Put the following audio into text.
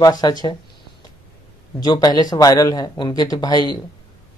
बात सच है, जो पहले से वायरल है उनके तो भाई।